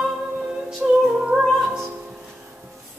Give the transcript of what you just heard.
To rot.